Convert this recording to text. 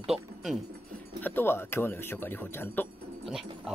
と、うん。あとは今日の吉岡里帆ちゃんと、ね。